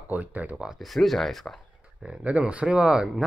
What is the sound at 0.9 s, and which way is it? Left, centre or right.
Speech, centre.